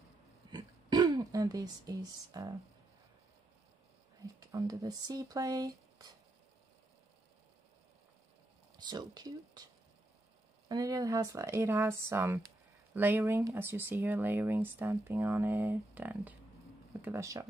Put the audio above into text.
And this is like under the sea plate. So cute. And it has some layering, as you see here, layering stamping on it, and look at that shark.